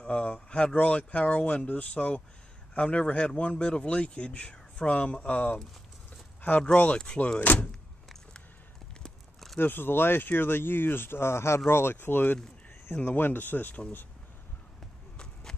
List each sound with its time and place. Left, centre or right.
0.0 s speech: left
6.6 s speech: left
7.3 s speech: left
9.6 s speech: left